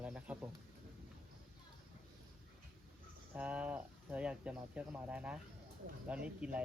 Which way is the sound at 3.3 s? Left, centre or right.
Centre.